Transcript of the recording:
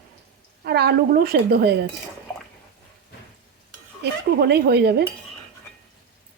আর আলুগুলোও সেদ্ধ হয়ে গেছে, একটু হলেই হয়ে যাবে।